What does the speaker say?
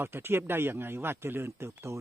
เราจะเทียบได้ยังไงว่าเจริญเติบโต